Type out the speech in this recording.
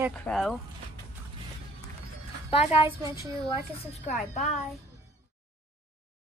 Scarecrow. Bye guys, make sure you like and subscribe. Bye.